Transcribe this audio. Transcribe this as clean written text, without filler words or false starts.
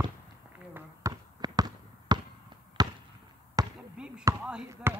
Yeah, bro. That big shot, I hit that.